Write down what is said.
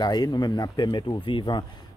La ye, nou menm n ap pèmèt ou viv.